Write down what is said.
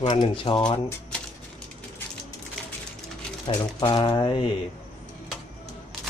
ประมาณ1ช้อน ใส่ลงไป